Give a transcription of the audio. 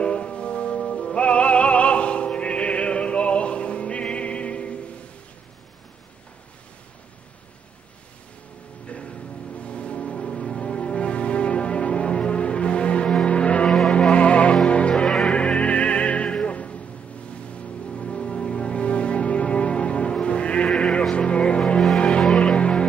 Wacht er noch nicht? Erwachte ihr, erst doch nur.